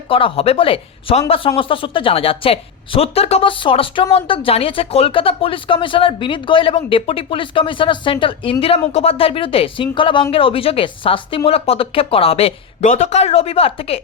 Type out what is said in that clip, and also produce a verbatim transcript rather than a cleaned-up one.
করা হবে বলে সংবাদ সংস্থা সূত্রে জানা যাচ্ছে। সূত্রের খবর, স্বরাষ্ট্র মন্ত্রক জানিয়েছে, কলকাতা পুলিশ কমিশনার বিনীত গোয়েল এবং deputy police commissioner central Indira মুখোপাধ্যায়ের বিরুদ্ধে শৃঙ্খলা ভঙ্গের অভিযোগে শাস্তিমূলক পদক্ষেপ করা হবে। গতকাল রবিবার থেকে।